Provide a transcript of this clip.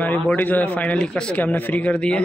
हमारी बॉडी जो है फाइनली कस के हमने फ्री कर दी है।